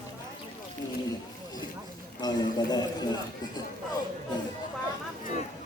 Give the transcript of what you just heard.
เอาอย่างก็ได้นะ